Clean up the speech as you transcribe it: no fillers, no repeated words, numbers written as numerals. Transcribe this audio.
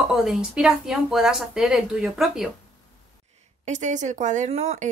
O de inspiración puedas hacer el tuyo propio. Este es el cuaderno.